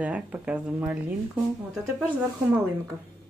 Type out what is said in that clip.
Так, показываю малинку. От, а тепер зверху малинка.